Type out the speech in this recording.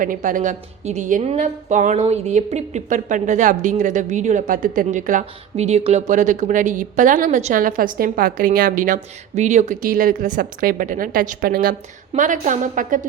பண்ணி பாருங்கள். இது என்ன பானம், இது எப்படி ப்ரிப்பேர் பண்ணுறது அப்படிங்கிறத வீடியோவில் பார்த்து தெரிஞ்சுக்கலாம். வீடியோக்குள்ளே போகிறதுக்கு முன்னாடி இப்போ தான் நம்ம சேனலை ஃபஸ்ட் டைம் பார்க்குறீங்க அப்படின்னா வீடியோக்கு கீழே இருக்கிற சப்ஸ்கிரைப் பட்டனை டச் பண்ணுங்கள். மறக்காமல் பக்கத்தில்.